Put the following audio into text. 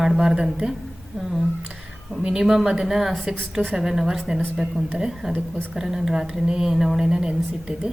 ಮಾಡಬಾರ್ದಂತೆ. Minimum ಅದನ್ನು 6 to 7 hours ನೆನೆಸ್ಬೇಕು ಅಂತಾರೆ. ಅದಕ್ಕೋಸ್ಕರ ನಾನು ರಾತ್ರಿಯೇ ನವಣೆನ ನೆನೆಸಿಟ್ಟಿದ್ದೆ.